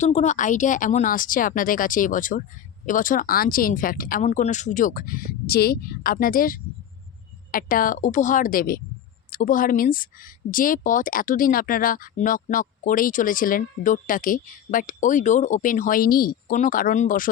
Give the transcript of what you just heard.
নতুন কোনো আইডিয়া এমন আসছে আপনাদের কাছে এবছর আনছে ইনফ্যাক্ট এমন কোনো সুযোগ যে আপনাদের একটা উপহার দেবে। উপহার মিন্স যে পথ এতদিন আপনারা নক নক করেই চলেছিলেন ডোরটাকে, বাট ওই ডোর ওপেন হয়নি কোনো কারণবশত।